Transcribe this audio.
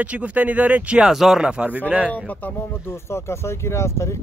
چی گفتنی داره؟ چی هزار نفر ببینه. سلام به تمام دوستا، کسایی که از طریق.